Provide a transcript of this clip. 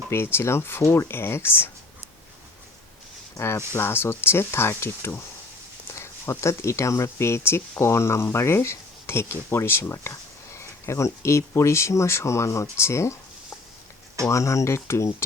পেয়েছিলাম 4x plus হচ্ছে 32, অর্থাৎ এটা আমরা পেয়েছি ক নাম্বারের থেকে পরিসীমাটা। এখন এই পরিসীমা সমান হচ্ছে 120।